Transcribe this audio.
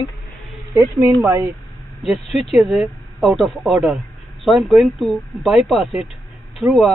It means my this switch is out of order. So I'm going to bypass it through a